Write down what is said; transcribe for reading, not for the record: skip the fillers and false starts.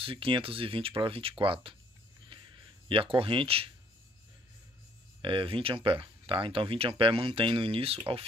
E 520 para 24. E a corrente é 20 ampere, tá? Então 20 ampere mantém no início ao fim.